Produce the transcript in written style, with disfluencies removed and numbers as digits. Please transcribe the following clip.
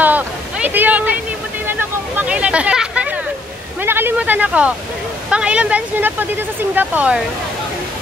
Ito yung... Hindi mo tinanong kung pang ilan. May nakalimutan ako. Pang ilang beses nyo na po dito sa Singapore?